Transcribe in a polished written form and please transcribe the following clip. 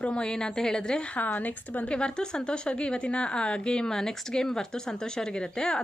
Promo ಏನಂತ ಹೇಳಿದ್ರೆ, next ಬಂದರೆ ವರ್ತೂರ್ ಸಂತೋಷ್ ಅವ್ರಿಗೆ ಇವತ್ತಿನ game, next game Varthur Santosh ಅವ್ರಿಗಿರುತ್ತೆ.